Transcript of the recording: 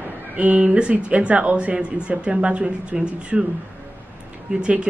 In this is enter All Saints in September 2022. You take